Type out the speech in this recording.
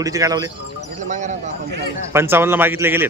जोडीचे काय लावले? 55ला मागितले गेले.